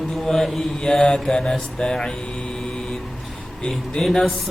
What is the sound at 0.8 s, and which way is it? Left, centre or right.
Mantra, centre.